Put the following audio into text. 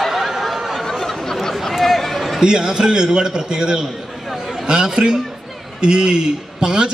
ഈ ആഫ്രിന് ഒരുപാട് പ്രത്യേകതകളുണ്ട്. ആഫ്രിൻ ഈ പാചക